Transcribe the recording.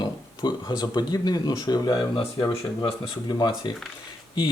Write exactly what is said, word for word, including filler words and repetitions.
В газоподібний, ну, що являє у нас явище власне сублімації. І